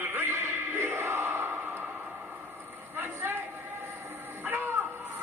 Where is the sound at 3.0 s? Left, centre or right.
Right.